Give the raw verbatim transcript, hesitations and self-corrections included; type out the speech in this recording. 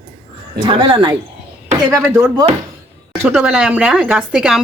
ঝামেলা নাই। এভাবে ধরবো। ছোটবেলায় আমরা গাছ থেকে আম।